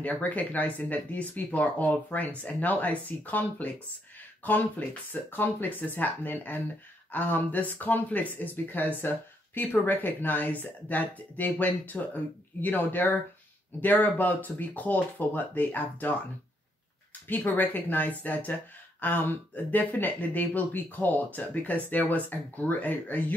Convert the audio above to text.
They're recognizing that these people are all friends. And now I see conflicts, conflicts, conflicts is happening. And this conflicts is because people recognize that they went to, you know, they're about to be caught for what they have done. People recognize that definitely they will be caught because there was a